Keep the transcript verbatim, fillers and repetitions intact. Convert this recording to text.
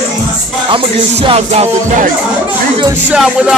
I'm gonna get shouts out tonight. D J Shot, what up?